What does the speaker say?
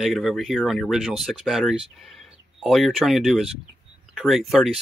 Negative over here on your original 6 batteries. All you're trying to do is create 30